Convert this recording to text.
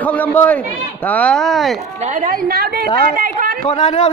Không dám bơi. Đấy. Đấy, đấy, nào đi ra đây con. Còn ai nữa?